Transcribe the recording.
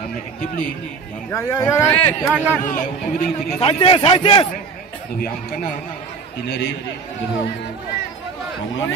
Actively. ꯌꯥꯝ ꯌꯥꯏ, ꯌꯥꯏ, ꯌꯥꯏ, ꯌꯥꯏ, ꯌꯥꯏ. Side change, side change. ꯑꯗꯨꯕꯨ ꯌꯥꯝ ꯀꯟꯅ ꯏꯟꯅꯔꯤ ꯑꯗꯨꯕꯨ ꯄꯥꯎꯅꯥꯅ.